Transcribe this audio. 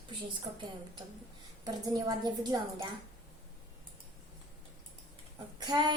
Później skopię, to bardzo nieładnie wygląda. Okej.